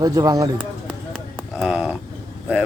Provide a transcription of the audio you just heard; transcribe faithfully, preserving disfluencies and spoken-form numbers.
হচ্ছে বাঙালি। আহ,